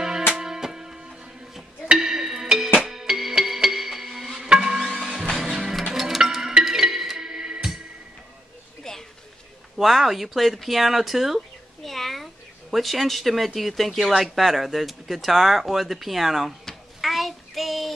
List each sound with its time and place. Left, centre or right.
0.3 s music: centre
8.8 s a sound: centre
9.8 s speech: centre
11.8 s a sound: centre
12.7 s speech: centre
17.0 s child singing: centre